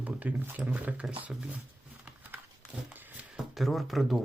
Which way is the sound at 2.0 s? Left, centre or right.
Right.